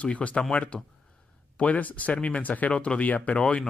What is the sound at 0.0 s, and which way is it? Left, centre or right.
A man's voice, left.